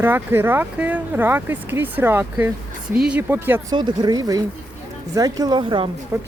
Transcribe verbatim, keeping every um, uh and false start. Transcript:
Раки, раки, раки скрізь раки. Свіжі по п'ятсот гривень за кілограм. По